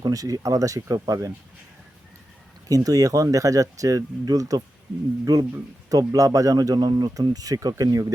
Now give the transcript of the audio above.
কোনো আলাদা শিক্ষক পাবেন। কিন্তু এখন দেখা যাচ্ছে ঢোল তবলা বাজানোর জন্য নতুন শিক্ষককে নিয়োগ।